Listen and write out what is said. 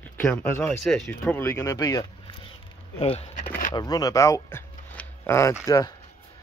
As I say, she's probably going to be a runabout, and.